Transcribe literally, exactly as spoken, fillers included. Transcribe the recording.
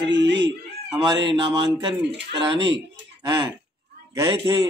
ही हमारे नामांकन कराने हैं गए थे।